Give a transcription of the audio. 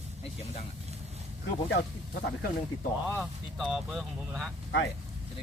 ให้เสียงมันดังอ่ะ คือผมจะเอาโทรศัพท์อีกเครื่องนึงติดต่อ อ๋อ ติดต่อเบอร์ของผมนะฮะ ใช่ จะได้